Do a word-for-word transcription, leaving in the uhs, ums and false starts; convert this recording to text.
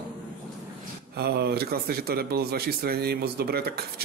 Říkal jste, že to nebylo z vaší strany moc dobré, tak v